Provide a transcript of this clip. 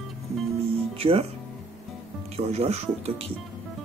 Mídia, que ó, já achou, tá aqui.